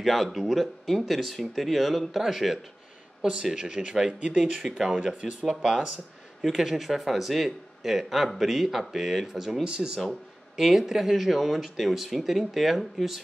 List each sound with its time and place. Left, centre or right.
0.0 s a man's voice: centre
3.2 s speech: centre
5.0 s a man's voice: right; by 13.2 s centre